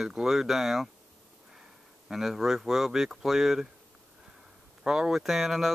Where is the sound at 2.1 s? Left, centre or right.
Centre.